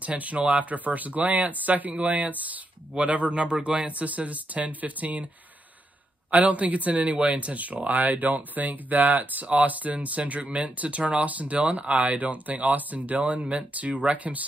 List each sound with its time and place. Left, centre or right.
0.0 s speech: right
3.3 s speech: right
6.3 s speech: right